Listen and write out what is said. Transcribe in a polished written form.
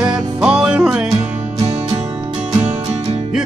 That falling rain. You